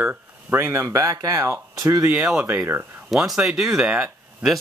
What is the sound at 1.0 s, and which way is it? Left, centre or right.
Speech, right.